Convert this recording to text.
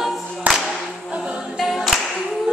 Up, down.